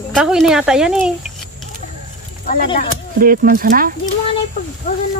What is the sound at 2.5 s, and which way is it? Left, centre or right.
Speech, left.